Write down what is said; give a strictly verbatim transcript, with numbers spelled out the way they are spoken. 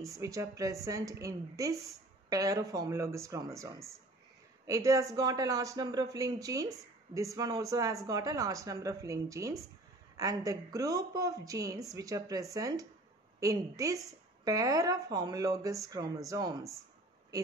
Which are present in this pair of homologous chromosomes. It has got a large number of linked genes. This one also has got a large number of linked genes, and the group of genes which are present in this pair of homologous chromosomes.